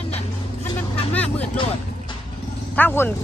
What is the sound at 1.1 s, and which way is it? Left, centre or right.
Vehicle, centre.